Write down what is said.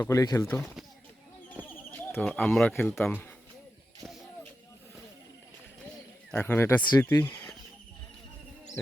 সকলেই খেলতো, তো আমরা খেলতাম। এখন এটা স্মৃতি।